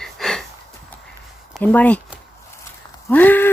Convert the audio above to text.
เห็นบ่นี่ ว้า